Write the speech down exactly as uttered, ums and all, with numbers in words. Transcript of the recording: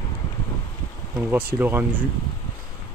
Donc voici le rendu.